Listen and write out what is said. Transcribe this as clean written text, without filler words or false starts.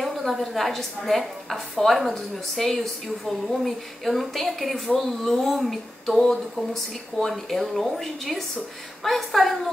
Na verdade, né, a forma dos meus seios e o volume, eu não tenho aquele volume todo como um silicone, é longe disso, mas tá ali no